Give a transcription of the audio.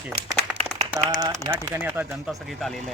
आता या ठिकाणी आता जनता सगळी इथं आलेली.